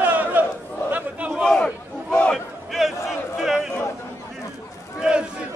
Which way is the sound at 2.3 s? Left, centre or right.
Centre.